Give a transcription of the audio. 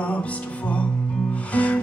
Loves to fall.